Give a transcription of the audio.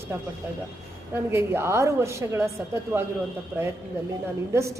ಇಷ್ಟಪಟ್ಟಾಗ ನನಗೆ ಈ 6 ವರ್ಷಗಳ ಸತತವಾಗಿರುವಂಥ ಪ್ರಯತ್ನದಲ್ಲಿ ನಾನು ಇಂಡಸ್ಟ್ರಿ.